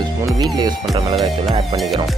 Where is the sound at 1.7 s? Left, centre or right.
Centre.